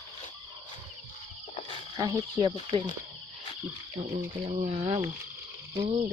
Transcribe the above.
หาเห็ดเขียบ่เป็น ดอกนี้กำลังงาม นี่